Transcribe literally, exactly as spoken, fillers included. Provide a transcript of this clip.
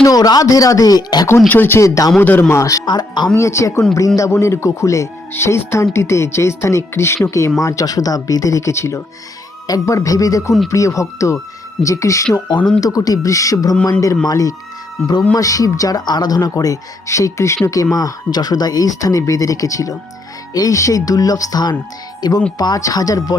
রাধে রাধে। এখন চলছে দামোদর মাস, আর আমি আছি এখন বৃন্দাবনের গোকুলে, সেই স্থানটিতে যেই স্থানে কৃষ্ণকে মা যশোদা বেঁধে রেখেছিল। একবার ভেবে দেখুন প্রিয় ভক্ত, যে কৃষ্ণ অনন্ত কোটি বিশ্ব ব্রহ্মাণ্ডের মালিক, ব্রহ্মা শিব যার আরাধনা করে, সেই কৃষ্ণকে মা যশোদা এই স্থানে বেঁধে রেখেছিল। এই সেই দুর্লভ স্থান এবং পাঁচ হাজার।